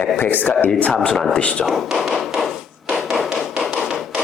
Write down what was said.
Fx가 1차 함수라는 뜻이죠.